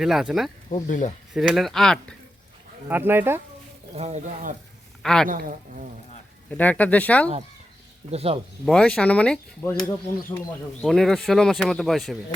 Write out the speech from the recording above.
ঢিলা আছে না? খুব ঢিলা। সিরিয়ালের 8। 8 না এটা? হ্যাঁ, এটা 8। 8। না না, হ্যাঁ। এটা একটা দেশাল। 8 দেশাল। বয়স আনুমানিক? বয়স এটা 15-16 মাস হবে। 15-16 মাসের মতো বয়স হবে।